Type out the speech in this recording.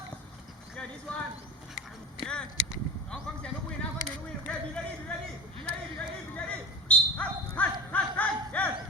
Yeah, this one. Yeah. น้องฟังเสียงนกหวีดนะฟังเสียงนกหวีดโอเค Be ready, be ready, be ready, be ready, be ready. Up, touch, touch, touch. Yes.